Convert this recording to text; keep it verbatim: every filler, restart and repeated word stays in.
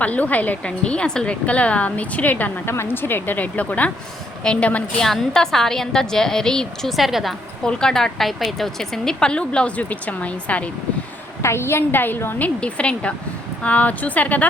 పళ్ళు హైలైట్ అండి అసలు. రెడ్ కలర్, మిర్చి రెడ్ అనమాట, మంచి రెడ్. రెడ్లో కూడా అండ్ మనకి అంతా సారీ అంతా జరీ చూసారు కదా, polka dot type అయితే వచ్చేసింది. పళ్ళు బ్లౌజ్ చూపించమ్మా. ఈ sorry tie and డైలోనే different చూసారు కదా.